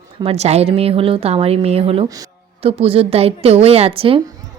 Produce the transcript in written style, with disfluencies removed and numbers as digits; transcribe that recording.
আমার জায়ের মেয়ে হলেও তো আমারই মেয়ে হলো। তো পুজোর দায়িত্বে ওই আছে।